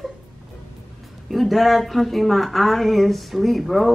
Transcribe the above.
You dead ass punching my eye in sleep, bro.